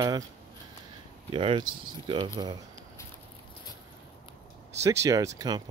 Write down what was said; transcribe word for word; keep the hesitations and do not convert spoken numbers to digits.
Yards of uh, six yards of compost.